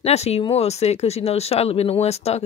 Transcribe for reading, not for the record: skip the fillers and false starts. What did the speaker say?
Now she even more upset because she knows Charlotte been the one stalking.